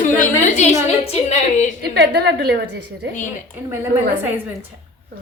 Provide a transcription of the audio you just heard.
ఈ పెద్ద లడ్డూలు ఎవరు చేసిర్రు? నేను మెల్లమెల్ల సైజ్ పెంచా.